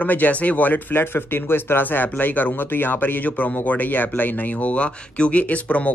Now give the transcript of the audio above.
मैं जैसे ही wallet flat 15 को इस तरह से अप्लाई करूंगा तो यहाँ पर ये जो प्रोमो कोड है ये अप्लाई नहीं होगा, क्योंकि इस प्रोमो